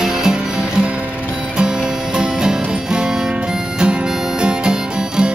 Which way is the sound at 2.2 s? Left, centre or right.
Centre.